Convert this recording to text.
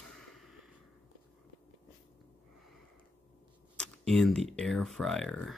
In the air fryer.